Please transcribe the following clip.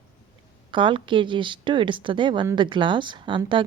1/4 ಕೆಜಿಯಷ್ಟು ಹಿಡಿಸ್ತದೆ ಒಂದು ಗ್ಲಾಸ್. ಅಂಥ.